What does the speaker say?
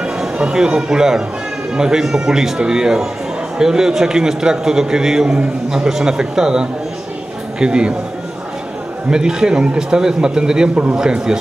Partido Popular, máis ben populista, diría eu. Eu leo aquí un extracto do que di unha persona afectada, que di: "Me dijeron que esta vez me atenderían por urgencias.